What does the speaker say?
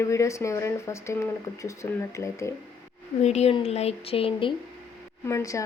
వీడియోస్ని ఎవరైనా first time కనుక చూస్తున్నట్లయితే వీడియోని లైక్ చేయండి. మన